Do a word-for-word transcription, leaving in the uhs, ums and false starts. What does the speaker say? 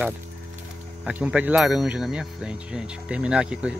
Aqui um pé de laranja na minha frente, gente. Terminar aqui com